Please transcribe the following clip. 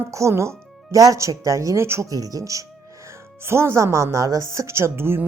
Konu gerçekten yine çok ilginç. Son zamanlarda sıkça duymaya